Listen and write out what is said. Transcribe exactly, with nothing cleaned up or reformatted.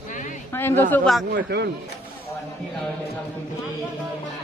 Em go suak.